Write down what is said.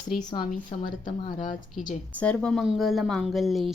श्री स्वामी समर्थ महाराज की जय. सर्व मंगल मांगल्ये.